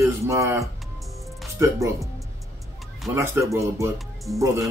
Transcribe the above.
Is my stepbrother. Well, not stepbrother, but brother.